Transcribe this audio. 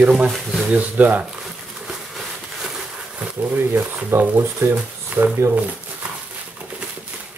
Фирмы «Звезда», которую я с удовольствием соберу.